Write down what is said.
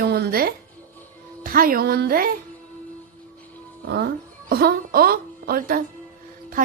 영어인데? 다 영어인데? 어? 어? 어? 일단. 다.